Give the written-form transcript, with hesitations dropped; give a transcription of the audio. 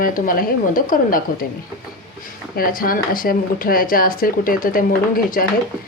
तुम्हाला हे मोदक करून दाखवते मी. याला छान अशा गुठळ्याच्या असतील कुठे तर त्या मोडून घ्यायच्या आहेत.